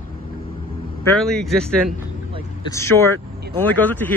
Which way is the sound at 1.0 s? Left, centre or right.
Centre.